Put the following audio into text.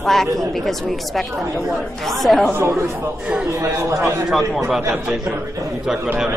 Lacking because we expect them to work. So talk more about that vision. You talked about having